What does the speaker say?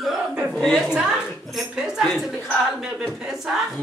בפסח, סליחה, בפסח.